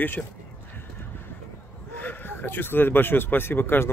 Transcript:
Вечер. Хочу сказать большое спасибо каждому.